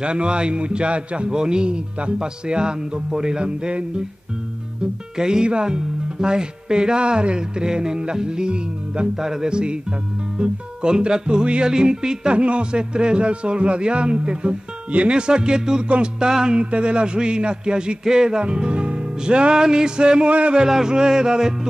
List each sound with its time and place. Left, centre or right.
0.0 s speech: right
3.4 s speech: right
5.1 s speech: centre
9.2 s music: centre
9.5 s speech: right
11.7 s music: centre
12.4 s speech: right
16.3 s music: centre
16.5 s speech: right
18.4 s music: right
20.2 s speech: right
20.5 s music: centre